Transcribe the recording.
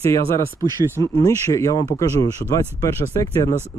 Я зараз спущусь нижче, я вам покажу, що 21 секція.